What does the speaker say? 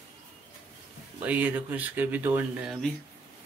भाई ये देखो इसके भी दो अंडे हैं अभी।